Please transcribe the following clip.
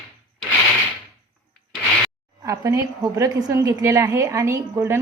आपण हे खोबरं खिसून घेतलेलं आहे आणि गोल्डन.